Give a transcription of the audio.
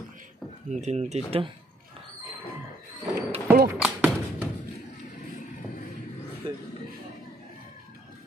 Dito. Ulo.